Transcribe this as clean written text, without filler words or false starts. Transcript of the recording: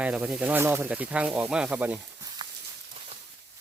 แล้วบัดนี้จะน้อยนอเพิ่นก็สิทางออกมาครับบัดนี้